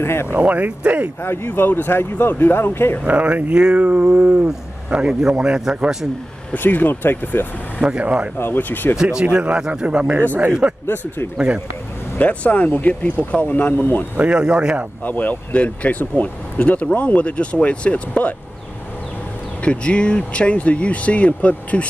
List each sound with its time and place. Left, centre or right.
0.0 s speech: left
0.4 s speech: right
1.2 s speech: left
3.1 s a man's voice: right
6.5 s speech: left
7.8 s a man's voice: centre
8.4 s speech: left
8.9 s a man's voice: centre
12.2 s speech: left
14.1 s a man's voice: centre
15.0 s speech: left
19.6 s speech: centre